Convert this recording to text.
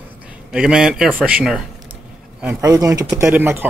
Mega Man air freshener. I'm probably going to put that in my car.